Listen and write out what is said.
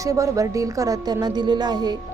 बरोबर डील करत त्यांना दिलेलं आहे.